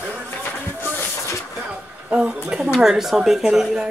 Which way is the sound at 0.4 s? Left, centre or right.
Left.